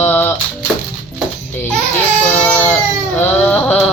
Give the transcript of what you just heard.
Thank you po. Oh.